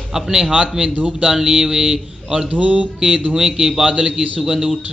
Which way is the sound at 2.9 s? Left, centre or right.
Right.